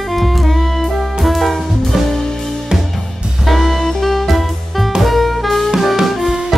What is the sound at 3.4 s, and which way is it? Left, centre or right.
Music, centre.